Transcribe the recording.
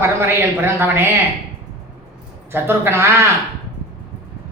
பரம்பரையில் பிறந்தவனே சத்துருக்கனா.